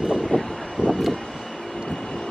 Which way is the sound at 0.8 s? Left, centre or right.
Left.